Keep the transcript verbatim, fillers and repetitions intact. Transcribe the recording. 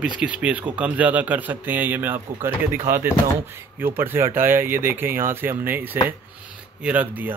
इसकी स्पेस को कम ज़्यादा कर सकते हैं। ये मैं आपको करके दिखा देता हूँ। ये ऊपर से हटाया, ये देखें यहाँ से हमने इसे ये रख दिया।